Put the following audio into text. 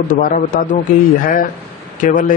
दोबारा बता दूं कि यह केवल।